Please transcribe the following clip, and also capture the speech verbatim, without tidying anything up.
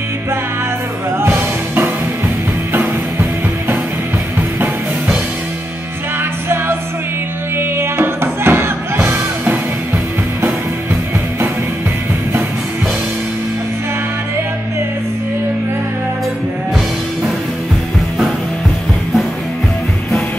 By the road. Talk so sweetly and so close. I started missing her today.